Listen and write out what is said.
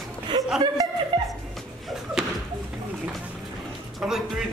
I'm like 3.